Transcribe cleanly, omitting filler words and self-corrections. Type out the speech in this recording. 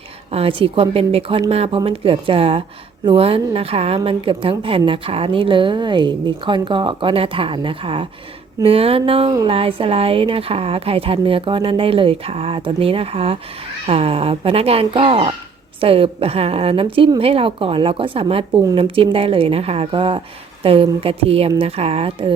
ฉีกความเป็นเบคอนมากเพราะมันเกือบจะล้วนนะคะ มันเกือบทั้งแผ่นนะคะนี่เลยเบคอนก็น่าทานนะคะ เนื้อน่องลายสไลด์นะคะ ใครทานเนื้อก็นั่นได้เลยค่ะ ตอนนี้นะคะ พนักงานก็เสิร์ฟหาน้ำจิ้มให้เราก่อน เราก็สามารถปรุงน้ำจิ้มได้เลยนะคะ ก็เติมกระเทียมนะคะเติ